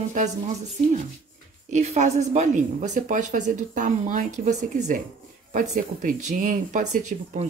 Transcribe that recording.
Junta as mãos assim, ó. E faz as bolinhas. Você pode fazer do tamanho que você quiser. Pode ser compridinho, pode ser tipo pão.